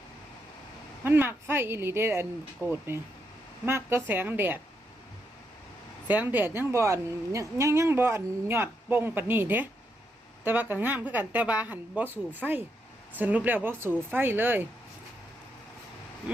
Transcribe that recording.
มันมักไฟอีหลีเด้อันโกดเนี่ย มักก็แสงแดด แสงแดดยังบ่อันยังบ่อันยอดปงปานนี้เด้ แต่ว่าก็งามคือกันแต่ว่าหันบ่สู่ไฟ สรุปแล้วบ่สู่ไฟเลย